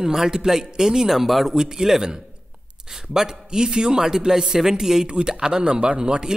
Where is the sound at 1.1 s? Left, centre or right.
Centre.